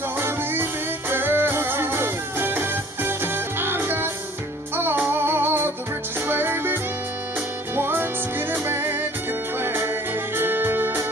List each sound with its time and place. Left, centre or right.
0.2 s music: right